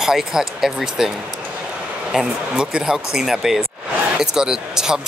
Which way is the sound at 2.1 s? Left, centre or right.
Centre.